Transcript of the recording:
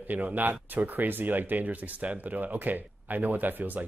Not to a crazy, like dangerous extent, but they're like, okay, I know what that feels like.